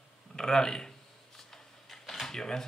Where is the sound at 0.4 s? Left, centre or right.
Centre.